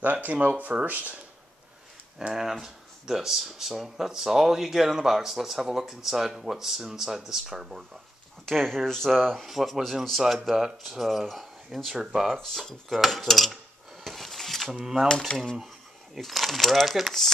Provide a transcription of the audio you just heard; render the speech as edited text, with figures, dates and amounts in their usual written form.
That came out first, and this. So that's all you get in the box. Let's have a look inside what's inside this cardboard box. Okay, here's what was inside that insert box. We've got some mounting brackets.